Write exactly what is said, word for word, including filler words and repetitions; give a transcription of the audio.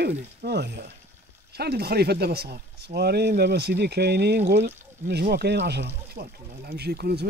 آه يا. شحال عندك الخريفات دابا صغار؟ صغارين دابا سيدي كاينين، نقول المجموع كاينين عشرة. تبارك الله، العام الجاي يكونوا.